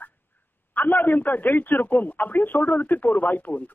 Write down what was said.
அதிமுக ஜெயிச்சிருக்கும் அப்படின்னு சொல்றதுக்கு இப்போ ஒரு வாய்ப்பு வந்து.